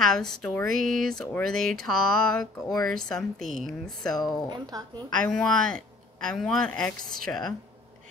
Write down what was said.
Have stories or they talk or something. So I'm talking. I want extra.